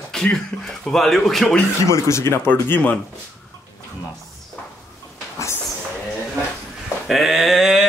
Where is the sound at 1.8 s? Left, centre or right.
Left.